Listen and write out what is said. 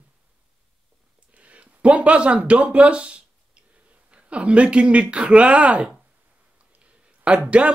Pumpers and dumpers are making me cry. I die.